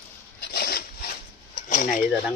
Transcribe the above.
Cái này giờ đang.